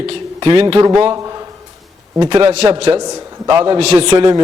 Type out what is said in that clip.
Twin Turbo bir tıraş yapacağız. Daha da bir şey söylemiyorum.